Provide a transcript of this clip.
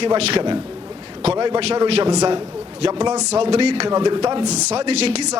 Başkanı Koray Başar hocamıza yapılan saldırıyı kınadıktan sadece 2 saat